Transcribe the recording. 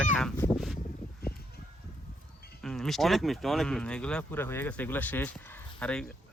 খান। মিষ্টি না? অনেক মিষ্টি, অনেক মিষ্টি। এগুলা পুরো হয়ে গেছে, এগুলা শেষ। আর এই।